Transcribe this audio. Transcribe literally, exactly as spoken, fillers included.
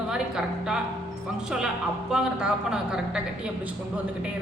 மாதிரி கரெக்டாக ஃபங்க்ஷனில் அப்பாங்கிற தகப்பனை கரெக்டாக கட்டி பிடிச்சி கொண்டு வந்துக்கிட்டே.